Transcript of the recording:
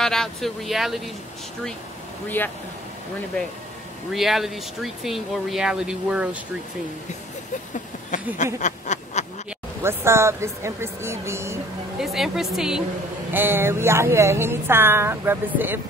Shout out to Reality Street, run it back. Reality Street Team or Reality World Street Team. What's up? This Empress EB. It's Empress T. And we out here at Anytime representing.